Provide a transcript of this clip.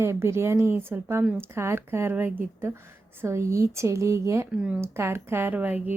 ಬಿರಿಯಾನಿ ಸ್ವಲ್ಪ ಖಾರ ಖಾರವಾಗಿತ್ತು. ಸೊ ಈ ಚಳಿಗೆ ಖಾರ ಖಾರವಾಗಿ.